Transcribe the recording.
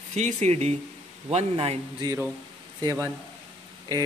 CCD 1907.